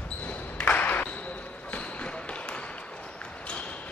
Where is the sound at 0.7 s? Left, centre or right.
Left.